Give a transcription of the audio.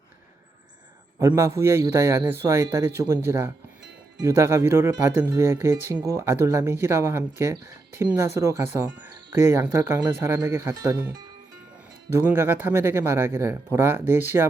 얼마 후에 유다의 아내 수아의 딸이 죽은지라. 유다가 위로를 받은 후에 그의 친구 아둘람인 히라와 함께 팀낫으로 가서 그의 양털 깎는 사람에게 갔더니 누군가가 타멜에게 말하기를 보라, 내 시아.